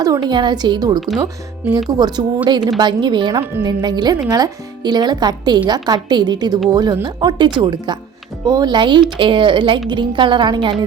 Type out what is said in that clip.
അതുകൊണ്ട് ഞാനത് ചെയ്തു കൊടുക്കുന്നു. നിങ്ങൾക്ക് കുറച്ചുകൂടെ ഇതിന് ഭംഗി വേണം എന്നുണ്ടെങ്കിൽ നിങ്ങൾ ഇലകൾ കട്ട് ചെയ്യുക. കട്ട് ചെയ്തിട്ട് ഇതുപോലൊന്ന് ഒട്ടിച്ചു കൊടുക്കുക. അപ്പോൾ ലൈറ്റ് ഗ്രീൻ കളറാണ് ഞാൻ.